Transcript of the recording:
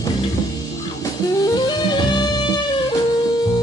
(no speech)